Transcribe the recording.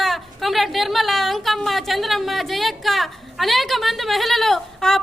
comrade Nirmala, Ankamma, Chandramma, జయక్క, అనేక మంది మహిళలు ఆ